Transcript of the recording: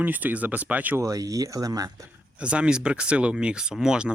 Повністю і забезпечувала її елементами. Замість брексилу міксу можна.